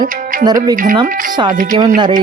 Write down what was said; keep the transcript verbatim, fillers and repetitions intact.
നിർവിഘ്നം സാധിക്കുമെന്നറിയുക.